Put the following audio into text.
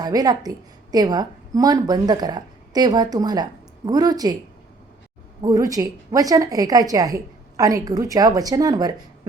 जावे लागते तेव्हा मन बंद करा. तेव्हा तुम्हाला गुरुचे वचन ऐकायचे आहे आणि गुरुच्या वचनांवर.